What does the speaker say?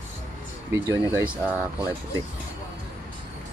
Video niya guys, kulay puti.